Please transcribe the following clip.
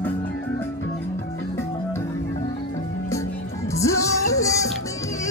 Don't let me.